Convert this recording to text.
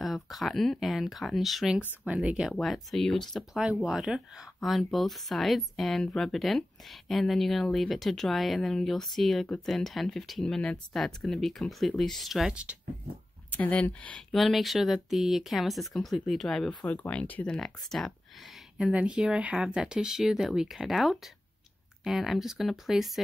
of cotton, and cotton shrinks when they get wet. So you would just apply water on both sides and rub it in, and then you're going to leave it to dry, and then you'll see like within 10-15 minutes that's going to be completely stretched. And then you want to make sure that the canvas is completely dry before going to the next step. And then here I have that tissue that we cut out, and I'm just going to place it.